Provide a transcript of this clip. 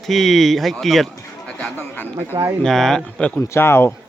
ที่ให้เกียรติ อาจารย์ต้องหัน ไม่ไกล นะพระคุณเจ้า